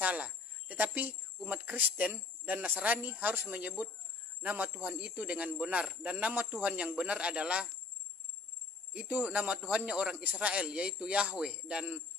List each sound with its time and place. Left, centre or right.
0.0 s speech: right
9.0 s speech: right